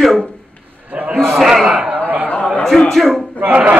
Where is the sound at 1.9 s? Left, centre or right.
Right.